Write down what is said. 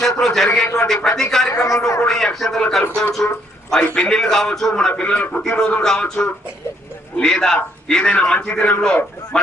భవిష్యత్తులో జరిగేటువంటి ప్రతి కార్యక్రమంలో కూడా ఈ అక్షంతలు కలుపుకోవచ్చు. అవి పెళ్లిళ్ళు కావచ్చు, మన పిల్లల పుట్టినరోజులు కావచ్చు, లేదా ఏదైనా మంచి దినంలో.